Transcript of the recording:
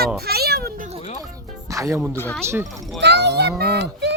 다이아몬드 같이 생겼어. 다이아몬드 같이? 아.